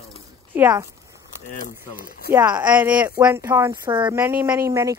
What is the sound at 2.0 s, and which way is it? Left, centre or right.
Speech, left.